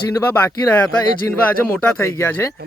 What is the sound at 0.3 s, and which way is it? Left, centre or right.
Speech, left.